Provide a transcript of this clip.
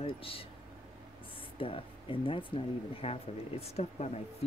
Much stuff, and that's not even half of it. It's stuff by my feet.